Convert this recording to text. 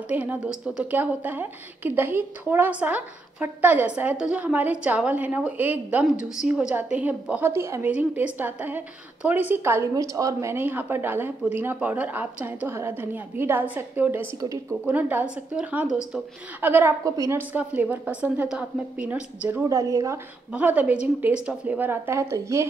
हैं ना दोस्तों, तो क्या होता है कि दही थोड़ा सा फटता जैसा है, तो जो हमारे चावल है ना वो एकदम जूसी हो जाते हैं, बहुत ही अमेजिंग टेस्ट आता है। थोड़ी सी काली मिर्च और मैंने यहाँ पर डाला है पुदीना पाउडर, आप चाहें तो हरा धनिया भी डाल सकते हो, डेसिकेटेड कोकोनट डाल सकते हो। और हाँ दोस्तों, अगर आपको पीनट्स का फ्लेवर पसंद है तो आप में पीनट्स ज़रूर डालिएगा, बहुत अमेजिंग टेस्ट और फ्लेवर आता है। तो ये